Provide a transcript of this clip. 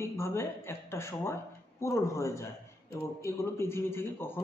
ভাবে একটা সময় পূরণ হয়ে যায় এবং এগুলো পৃথিবী থেকে কখনো।